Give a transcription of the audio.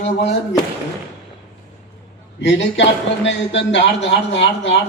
वळण घेतलं. हेलिकॉप्टरने येताना धाड धाड धाड धाड.